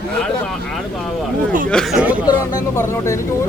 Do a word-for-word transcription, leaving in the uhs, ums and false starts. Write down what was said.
മൂത്രണ്ണ എന്ന് പറഞ്ഞോട്ടെ, എനിക്ക്.